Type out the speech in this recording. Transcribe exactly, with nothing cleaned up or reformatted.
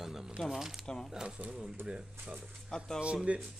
Anlamında. Tamam, tamam. Daha sonra bunu buraya kaldır. Hatta o Şimdi.